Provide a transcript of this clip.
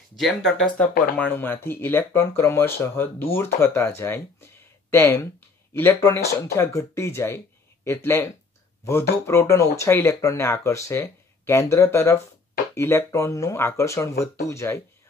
જેમ તટસ્થ પરમાણુમાંથી ઇલેક્ટ્રોન ક્રમશઃ દૂર થતા જાય તેમ ઇલેક્ટ્રોનની સંખ્યા ઘટતી જાય, એટલે વધુ પ્રોટોન ઓછા ઇલેક્ટ્રોનને આકર્ષે, કેન્દ્ર તરફ ઇલેક્ટ્રોનનું આકર્ષણ વધતું જાય.